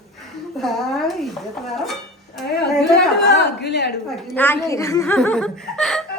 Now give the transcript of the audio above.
હા, ઇજ્જત વાળો. આ કિરણ.